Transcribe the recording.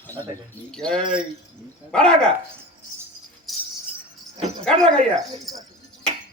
ஏய், வாடாங்க. காட்டுறா கைய.